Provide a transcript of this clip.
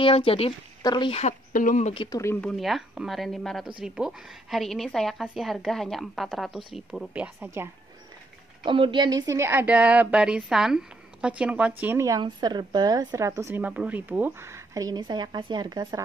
Jadi terlihat belum begitu rimbun ya. Kemarin 500.000, hari ini saya kasih harga hanya 400.000 rupiah saja. Kemudian di sini ada barisan kocin-kocin yang serba 150.000. Hari ini saya kasih harga